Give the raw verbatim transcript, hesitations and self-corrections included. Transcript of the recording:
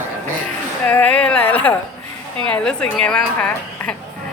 เออไม่เป็นไรหรอกยังไงรู้สึกไงบ้างคะ?